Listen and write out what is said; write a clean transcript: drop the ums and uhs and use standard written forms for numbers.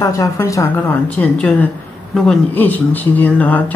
大家分享一个软件，就是如果你疫情期间的话。